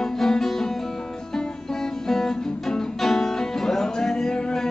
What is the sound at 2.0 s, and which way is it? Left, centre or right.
Music, centre.